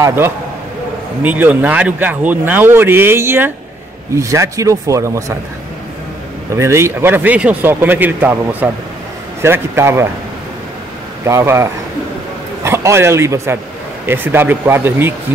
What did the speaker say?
Ó, o milionário agarrou na orelha e já tirou fora, moçada. Tá vendo aí? Agora vejam só como é que ele tava, moçada. Será que tava... Olha ali, moçada. SW4 2015.